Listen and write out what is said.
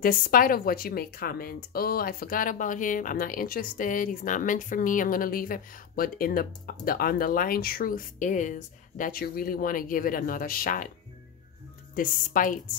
Despite of what you may comment, oh, I forgot about him, I'm not interested, he's not meant for me, I'm going to leave him. But in the underlying truth is that you really want to give it another shot, despite.